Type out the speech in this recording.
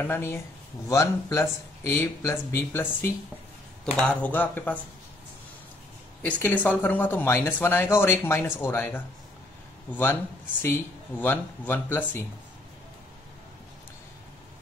करना नहीं है, 1 plus a plus b plus c तो बाहर होगा आपके पास। इसके लिए सॉल्व करूंगा तो -1 आएगा और एक माइनस और आएगा, 1 c 1 1 plus c।